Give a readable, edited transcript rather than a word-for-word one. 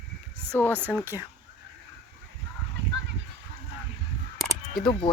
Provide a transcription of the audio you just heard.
Сосенки. І дубочки.